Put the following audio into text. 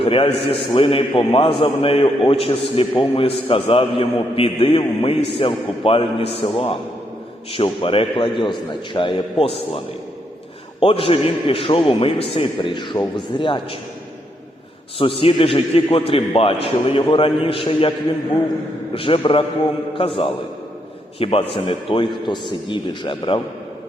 Грязь зі слини й помазав нею очі сліпому і сказав йому: «Піди вмийся в купальні Силоам», що в перекладі означає «посланий». Отже, він пішов, умився і прийшов зрячий. Сусіди ж ті, котрі бачили його раніше, як він був жебраком, казали: «Хіба це не той, хто сидів і жебрав?»